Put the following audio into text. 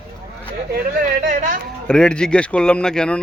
Rate জিজ্ঞেস করলাম না কেন।